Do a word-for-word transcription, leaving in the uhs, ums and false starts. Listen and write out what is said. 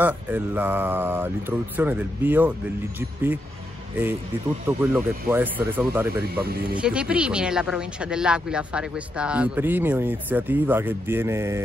È l'introduzione del bio, dell'I G P e di tutto quello che può essere salutare per i bambini. Siete i primi nella provincia dell'Aquila a fare questa... I primi, è un'iniziativa che viene